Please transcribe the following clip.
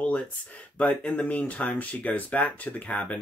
Bullets. But in the meantime, she goes back to the cabin.